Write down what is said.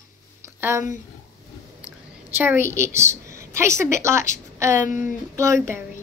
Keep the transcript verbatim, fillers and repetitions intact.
Um, cherry, it's tastes a bit like um, glowberry.